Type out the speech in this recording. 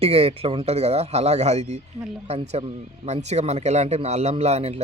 గట్టిగా ఎట్లా ఉంటుంది కదా, అలా కాదు ఇది. కొంచెం మంచిగా మనకి ఎలా అంటే అల్లంలా అని.